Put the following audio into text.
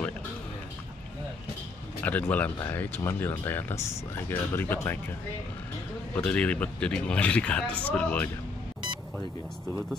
Ada dua lantai, cuman di lantai atas agak beribet naiknya. Gue tadi ribet, jadi gue nggak jadi ke atas, gue di bawah aja. Oh iya guys, dulu tuh.